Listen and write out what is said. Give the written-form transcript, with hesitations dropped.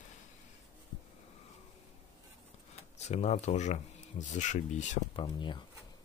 Цена тоже зашибись по мне.